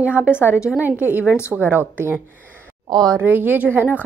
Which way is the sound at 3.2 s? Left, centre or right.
Right.